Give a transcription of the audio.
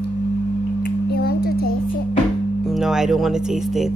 You want to taste it? No, I don't want to taste it.